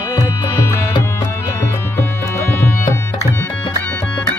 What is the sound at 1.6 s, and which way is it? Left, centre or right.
Tabla, left.